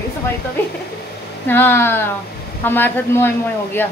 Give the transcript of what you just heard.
सफाई तो भी। हाँ, हमारे साथ मोए मोए हो गया।